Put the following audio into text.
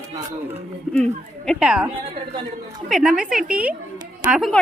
കേട്ടോ. പെരുന്നാൾ പൈസ കിട്ടി ആർക്കും.